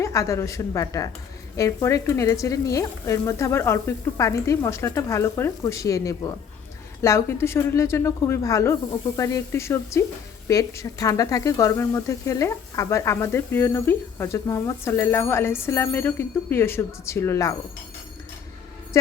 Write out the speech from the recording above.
আদা রসুন বাটা। এরপরে একটু নেড়েচেড়ে নিয়ে এর মধ্যে আবার অল্প একটু পানি দিয়ে মশলাটা ভালো করে কষিয়ে নেব। লাউ কিন্তু শরীরের জন্য খুবই ভালো এবং উপকারী একটি সবজি। পেট ঠান্ডা থাকে গরমের মধ্যে খেলে। আবার আমাদের প্রিয় নবী হযরত মুহাম্মদ সাল্লাল্লাহু আলাইহি সাল্লামেরও কিন্তু প্রিয় সবজি ছিল লাউ।